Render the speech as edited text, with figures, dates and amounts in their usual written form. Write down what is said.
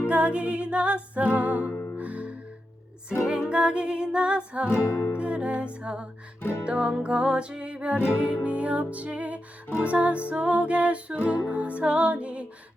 생각이 났어. 생각이 나서 그래서 그랬던 거지. 별 의미 없지. 우산 속에 숨어서니.